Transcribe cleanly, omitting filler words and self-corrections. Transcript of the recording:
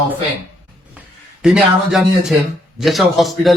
Feng. তিনি আরও জানিয়েছেন, যেসব হসপিটালে